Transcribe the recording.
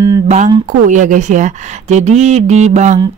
Bangku ya guys ya. Jadi di bangku.